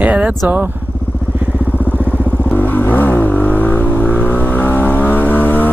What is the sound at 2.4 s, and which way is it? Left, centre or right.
Vehicle, left.